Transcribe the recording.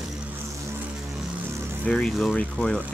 Very low recoil.